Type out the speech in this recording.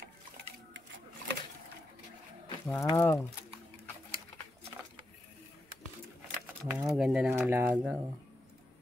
Wow. Wow, ganda ng alaga oh.